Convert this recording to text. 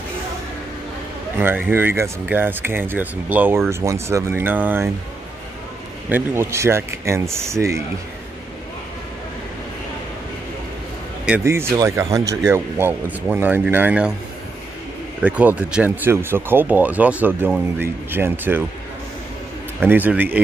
All right, here you got some gas cans, you got some blowers, $179. Maybe we'll check and see. Yeah, these are like 100. Yeah, well, it's $199 now. They call it the Gen 2. So Kobalt is also doing the Gen 2. And these are the